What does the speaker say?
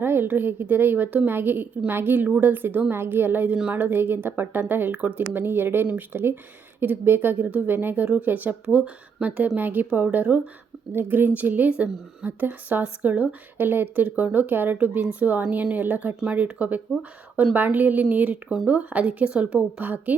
ಎಲ್ಲರೂ ಹೇಗಿದ್ದೀರಾ? ಇವತ್ತು ಮ್ಯಾಗಿ ಲೂಡಲ್ಸ್ ಇದು, ಮ್ಯಾಗಿ ಎಲ್ಲ. ಇದನ್ನು ಮಾಡೋದು ಹೇಗೆ ಅಂತ ಪಟ್ ಅಂತ ಹೇಳ್ಕೊಡ್ತೀನಿ ಬನ್ನಿ, 2 ನಿಮಿಷದಲ್ಲಿ. ಇದಕ್ಕೆ ಬೇಕಾಗಿರೋದು ವೆನೆಗರು, ಕೆಚಪ್ಪು ಮತ್ತು Maggi powder, green chilli ಮತ್ತು ಸಾಸ್ಗಳು ಎಲ್ಲ ಎತ್ತಿಟ್ಕೊಂಡು, carrot, beans, onion ಎಲ್ಲ ಕಟ್ ಮಾಡಿ ಇಟ್ಕೋಬೇಕು. ಒಂದು ಬಾಣಲಿಯಲ್ಲಿ ನೀರಿಟ್ಕೊಂಡು ಅದಕ್ಕೆ ಸ್ವಲ್ಪ ಉಪ್ಪು ಹಾಕಿ.